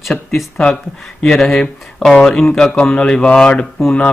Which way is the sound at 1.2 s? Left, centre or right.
Centre.